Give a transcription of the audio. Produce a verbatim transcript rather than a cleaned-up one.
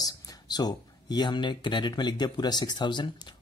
सो ये हमने क्रेडिट में लिख दिया पूरा सिक्स थाउजेंड।